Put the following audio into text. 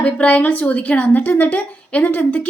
അഭിപ്രായങ്ങൾ ചോദിക്കണം. എന്നിട്ട് എന്തൊക്കെ.